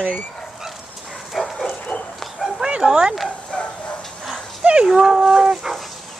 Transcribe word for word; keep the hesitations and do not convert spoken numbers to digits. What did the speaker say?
Where are you going? There you are.